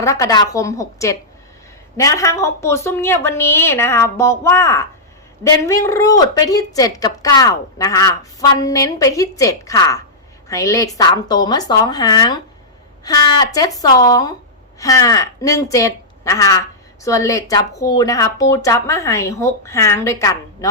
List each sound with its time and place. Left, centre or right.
0.0 s speech: centre